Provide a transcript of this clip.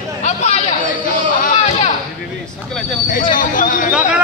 Sácala.